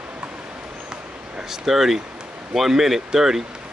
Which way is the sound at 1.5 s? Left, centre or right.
Centre.